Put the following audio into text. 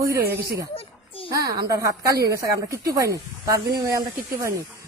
হয়ে গেছি গা। হ্যাঁ, আমরা হাত কালি হয়ে গেছে, আমরা কিচ্ছু পাইনি, তার বিনিময়ে আমরা কিচ্ছু পাইনি।